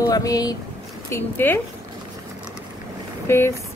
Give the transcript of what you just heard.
আমি এই তিনটে ফেস